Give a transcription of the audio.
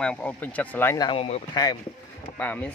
បងប្អូនពេញចិត្តស្រឡាញ់ឡើងមកមើលបន្ថែមបាទមាន។